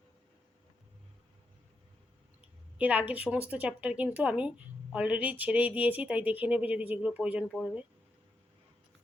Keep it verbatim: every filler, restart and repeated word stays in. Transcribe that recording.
এর আগের সমস্ত চ্যাপ্টার কিন্তু আমি অলরেডি ছেড়েই দিয়েছি, তাই দেখে নেবে যদি যেগুলো প্রয়োজন পড়বে।